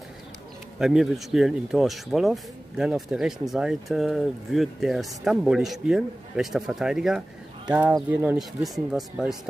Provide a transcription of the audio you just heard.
Bei mir wird spielen im Tor Schwolow, dann auf der rechten Seite wird der Stamboli spielen, rechter Verteidiger. Da wir noch nicht wissen, was bei